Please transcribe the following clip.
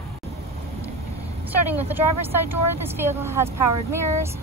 Starting with the driver's side door, this vehicle has powered mirrors,